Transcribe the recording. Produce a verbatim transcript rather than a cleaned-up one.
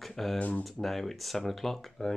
And now it's seven o'clock.